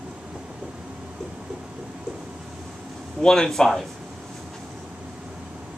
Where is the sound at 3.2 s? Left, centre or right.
Centre.